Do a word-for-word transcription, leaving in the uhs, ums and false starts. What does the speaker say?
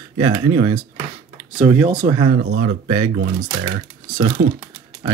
Yeah, anyways, so he also had a lot of bagged ones there. So I